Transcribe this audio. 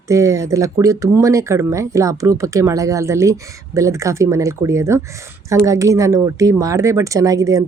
ಅದೆಲ್ಲ ಕುಡಿಯೋದು ತುಂಬಾ ಕಡಿಮೆ. ಇಲ್ಲ ಅಪರೂಪಕ್ಕೆ ಮಳೆಗಾಲದಲ್ಲಿ ಬೆಲ್ಲದ ಕಾಫಿ ಮನೇಲಿ ಕುಡಿಯೋದು. ಹಾಗಾಗಿ ನಾನು ಟೀ ಮಾಡಿದೆ, ಬಟ್ ಚೆನ್ನಾಗಿದೆ ಅಂತ.